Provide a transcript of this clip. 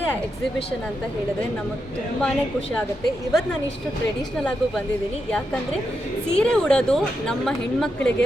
Exhibition ಅಂತ ಹೇಳಿದ್ರೆ ನಮಗೆ ತುಂಬಾ ಖುಷಿ ಆಗುತ್ತೆ. ಇವತ್ತು ನಾನು ಇಷ್ಟು ಟ್ರೆಡಿಷ್ನಲ್ ಆಗು ಬಂದಿದ್ದೀನಿ, ಯಾಕಂದರೆ ಸೀರೆ ಉಡೋದು ನಮ್ಮ ಹೆಣ್ಮಕ್ಳಿಗೆ.